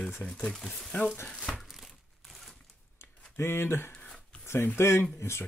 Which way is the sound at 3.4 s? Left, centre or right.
Left.